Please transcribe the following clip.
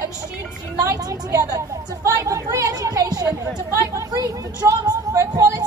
And students uniting together to fight for free education, to fight for free for jobs, for equality.